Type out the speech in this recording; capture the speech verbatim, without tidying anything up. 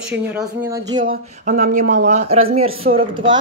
Вообще ни разу не надела. Она мне мала. Размер сорок два.